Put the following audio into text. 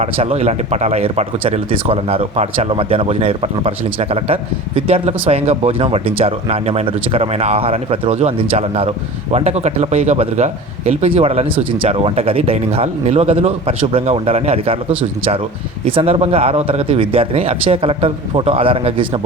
పాఠశాలలో ఇలాంటి పటాల ఏర్పాటుకు చర్యలు తీసుకోవాలన్నారు. పాఠశాలలో మధ్యాహ్న భోజన ఏర్పాట్లను పరిశీలించిన కలెక్టర్ విద్యార్థులకు స్వయంగా భోజనం వడ్డించారు. నాణ్యమైన రుచికరమైన ఆహారాన్ని ప్రతిరోజు అందించాలన్నారు. వంటకు కట్టెల పొయ్యిగా బదులుగా ఎల్పీజీ వాడాలని సూచించారు. వంటగది, డైనింగ్ హాల్, నిల్వ గదులు పరిశుభ్రంగా ఉండాలని అధికారులకు సూచించారు. ఈ సందర్భంగా 6వ తరగతి విద్యార్థిని అక్షయ కలెక్టర్ ఫోటో ఆధారంగా గీసిన.